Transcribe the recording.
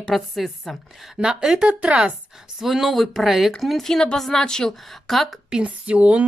Процесса. На этот раз свой новый проект Минфин обозначил как пенсионный.